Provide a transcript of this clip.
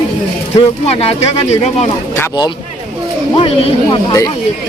ถือกงวดหน้าเจอกันอีกแล้วบ่เนาะ ครับผม ไม่มีงวดหน้ามาอีก